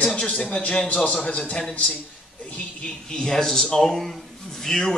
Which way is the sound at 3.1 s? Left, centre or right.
Centre.